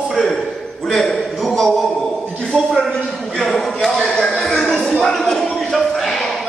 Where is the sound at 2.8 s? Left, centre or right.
Centre.